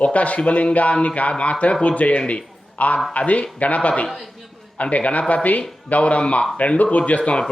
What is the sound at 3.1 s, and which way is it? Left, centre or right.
Speech, left.